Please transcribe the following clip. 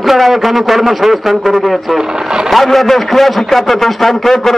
আপনারা এখানে কর্মসংস্থান করে দিয়েছে। বাংলাদেশ ক্রীড়া শিক্ষা প্রতিষ্ঠান কে করে?